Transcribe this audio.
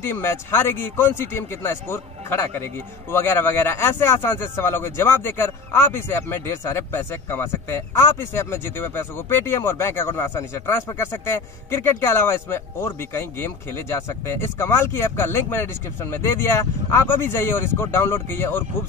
Team match हारेगी, कौन सी team कितना score खड़ा करेगी, वगैरह वगैरह। ऐसे आसान से सवालों के जवाब देकर आप इस ऐप में ढेर सारे पैसे कमा सकते हैं। आप इस ऐप में जीते हुए पैसों को पेटीएम और बैंक अकाउंट में आसानी से ट्रांसफर कर सकते हैं। क्रिकेट के अलावा इसमें और भी कई गेम खेले जा सकते हैं। इस कमाल की ऐप का लिंक मैंने डिस्क्रिप्शन में दे दिया है, आप अभी जाइए और इसको डाउनलोड कीजिए और खूब।